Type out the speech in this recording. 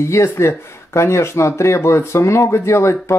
Если, конечно, требуется много делать.